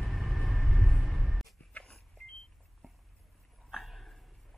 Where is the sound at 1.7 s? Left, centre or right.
Left.